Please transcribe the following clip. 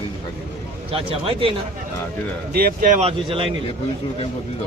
चाचा माहिती आहे ना? डीएफच्या बाजूच्या लाईनीला. 19 रुपये.